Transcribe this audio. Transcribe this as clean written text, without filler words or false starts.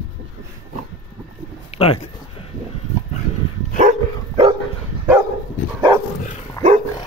Ajde.